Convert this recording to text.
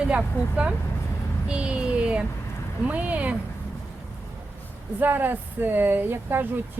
Василя Кука. І ми зараз, як кажуть,